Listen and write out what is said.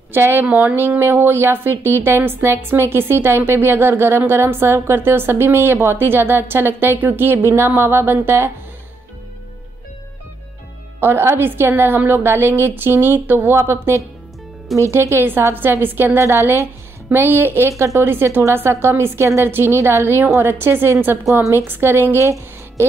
चाहे मॉर्निंग में हो या फिर T time snacks में, किसी टाइम पे भी अगर गरम गरम सर्व करते हो सभी में ये बहुत ही ज़्यादा अच्छा लगता है, क्योंकि ये बिना मावा बनता है। और अब इसके अंदर हम लोग डालेंगे चीनी, तो वो आप अपने मीठे के हिसाब से आप इसके अंदर डालें। मैं ये एक कटोरी से थोड़ा सा कम इसके अंदर चीनी डाल रही हूँ और अच्छे से इन सबको हम मिक्स करेंगे।